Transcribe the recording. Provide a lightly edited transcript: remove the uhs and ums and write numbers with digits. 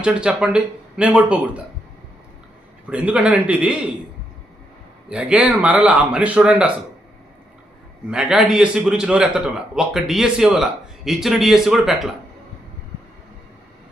అంటే చెప్పండి, నేను కూడా పొగుడుతా. ఇప్పుడు ఎందుకంటానంటే ఇది అగైన్ మరలా ఆ మనిషి చూడండి, అసలు మెగా డిఎస్సి గురించి నోరెత్తటంలా, ఒక్క డిఎస్సి ఇవ్వాల, ఇచ్చిన డిఎస్సి కూడా పెట్టలా.